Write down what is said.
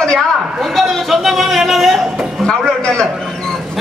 உங்களுக்கு சொந்தமான என்னது? நான் உள்ள விட்டேன்ல.